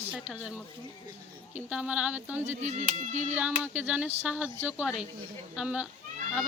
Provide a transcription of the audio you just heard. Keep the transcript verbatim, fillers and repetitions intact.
ষাট হাজার মতো। কিন্তু আমার আবেদন যে দিদি দিদিরা আমাকে জানে সাহায্য করে। আমার।